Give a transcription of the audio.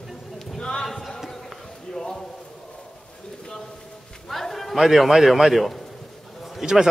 前でよ、前でよ、前でよ。一枚。